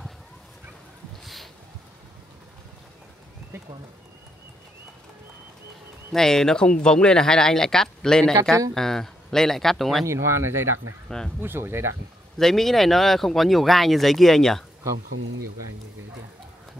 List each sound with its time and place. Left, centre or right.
1.2 s a sound: centre
3.5 s a sound: right
6.1 s speech: centre
10.0 s speech: right
11.1 s speech: centre
11.4 s speech: right
12.4 s speech: centre